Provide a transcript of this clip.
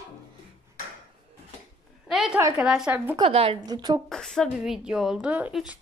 Evet arkadaşlar, bu kadardı. Çok kısa bir video oldu. 3